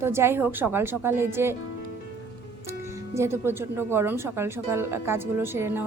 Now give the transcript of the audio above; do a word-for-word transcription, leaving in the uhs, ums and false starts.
তো যাই হোক, সকাল সকাল এই যে যেহেতু প্রচণ্ড গরম, সকাল সকাল কাজগুলো সেরে নেওয়া।